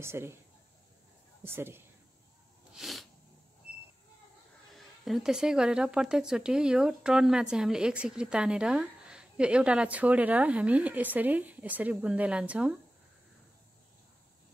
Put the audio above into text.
यसरी यसरी। त्यसै गरेर प्रत्येकचोटि यो टर्नमा चाहिँ हामीले एक सिक्री तानेर यो एउटालाई छोडेर हामी यसरी यसरी बुन्दै लान्छौँ।